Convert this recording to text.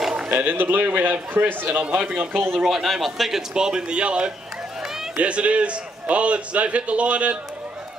And in the blue we have Chris, and I'm hoping I'm calling the right name. I think it's Bob in the yellow. Yes, it is. Oh, they've hit the line at.